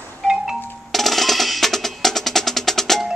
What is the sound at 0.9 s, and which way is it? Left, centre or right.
Percussion, centre.